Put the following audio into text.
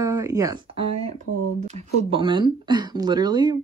Yes, I pulled Bomin, literally.